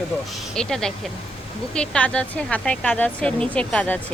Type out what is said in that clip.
এটা দেখেন, বুকে কাজ আছে, হাতায় কাজ আছে, নিচে কাজ আছে।